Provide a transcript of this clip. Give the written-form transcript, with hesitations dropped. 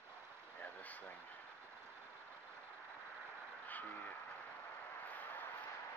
Yeah, this thing, she